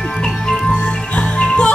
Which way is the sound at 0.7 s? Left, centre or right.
Left.